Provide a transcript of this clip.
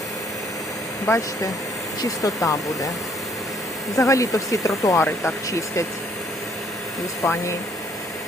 Бачите, чистота буде. Взагалі-то всі тротуари так чистять в Іспанії.